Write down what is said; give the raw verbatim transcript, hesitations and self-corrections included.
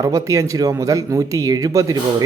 അറുപത്തിയഞ്ച് രൂപ മുതൽ നൂറ്റി എഴുപത് രൂപ വരെ.